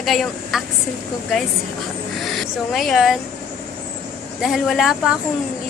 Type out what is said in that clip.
Yung accent ko, guys. So ngayon, dahil wala pa akong